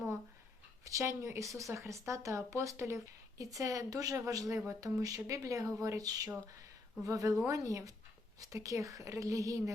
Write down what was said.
Вченню Ісуса Христа та апостолів. І це дуже важливо, тому що Біблія говорить, що в Вавилоні, в таких релігійних